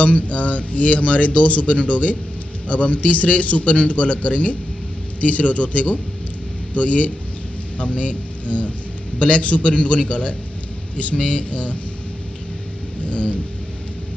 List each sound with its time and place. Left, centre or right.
0.0 s speech: left